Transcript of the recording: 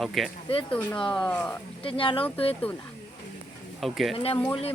ဟုတ်ကဲ့။ သွေးသွန်တော့ တညလုံးသွေးသွန်တာ။ ဟုတ်ကဲ့။ မနက်မိုးလင်း။